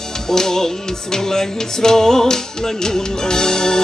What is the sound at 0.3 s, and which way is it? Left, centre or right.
Speech, centre.